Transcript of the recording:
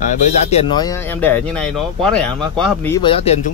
Với giá tiền nói em để như này nó quá rẻ mà quá hợp lý với giá tiền chúng.